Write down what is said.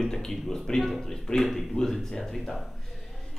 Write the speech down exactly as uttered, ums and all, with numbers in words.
Aqui duas pretas, três pretas e duas, etcétera e tal.